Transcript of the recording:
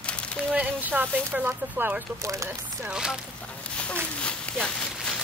We went in shopping for lots of flowers before this, so. Lots of flowers. Yeah.